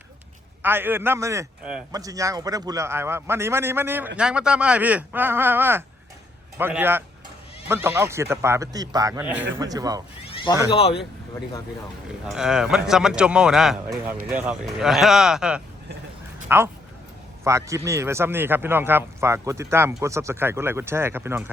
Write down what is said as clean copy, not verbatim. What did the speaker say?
อ้ายเอิ้นนำนะนี่ เออ มันสิย่างออกไปทางพุ่นแล้ว อ้ายว่า มานี่ มานี่ มานี่ ย่างมาตามอ้ายพี่ มา มา มา บางเทื่อมันต้องเอาเขียดตะปาไปตีปากมัน มันสิเว้า บอกมันก็เว้าอยู่ สวัสดีครับพี่น้อง สวัสดีครับ เออ มันจมเมานะ สวัสดีครับ เรื่องครับ เอา ฝากคลิปนี้ไว้ส่ำนี้ครับพี่น้องครับ ฝากกดติดตาม กดซับสไครบ์ กดไลค์ กดแชร์ครับพี่น้องครับ